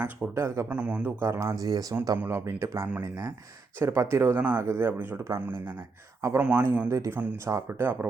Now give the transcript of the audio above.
Snacks போட்டுட்டு அதுக்கப்புறம் நம்ம வந்து உட்காரலாம் ஜிஎஸும் தமிழும் அப்படின்ட்டு பிளான் பண்ணியிருந்தேன். சரி 10:20 தானே ஆகுது அப்படின்னு சொல்லிட்டு பிளான் பண்ணியிருந்தாங்க. அப்புறம் மார்னிங் வந்து டிஃபன் சாப்பிட்டுட்டு அப்புறம்.